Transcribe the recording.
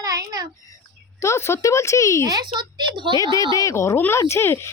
তো সত্যি বলছিস? হ্যাঁ সত্যি। দে দে দে, গরম লাগছে।